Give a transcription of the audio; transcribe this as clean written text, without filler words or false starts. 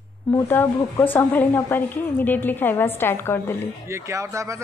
ମୁଁ ତ ଆଉ ଭୋକ ସମ୍ଭାଳି ନ ପାରିକି ଇମିଡ଼ିଏଟଲି ଖାଇବା ଷ୍ଟାର୍ଟ କରିଦେଲି। ये क्या होता है?